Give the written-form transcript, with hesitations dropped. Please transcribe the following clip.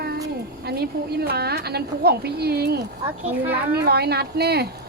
อันนี้ภูอินล้า อันนั้นภูของพี่อิง โอเค อินล้ามี100 นัดแน่